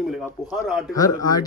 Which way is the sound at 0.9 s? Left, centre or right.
Centre.